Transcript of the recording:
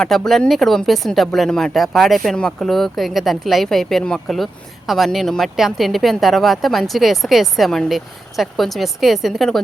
ఆ టబ్బులన్నీ ఇక్కడ పంపేసిన టబ్బులు అనమాట. పాడైపోయిన మొక్కలు, ఇంకా దానికి లైఫ్ అయిపోయిన మొక్కలు అవన్నీ. మట్టి అంత ఎండిపోయిన తర్వాత మంచిగా ఇసుక వేసామండి. చక్కగా కొంచెం ఇసుక వేసి, ఎందుకంటే.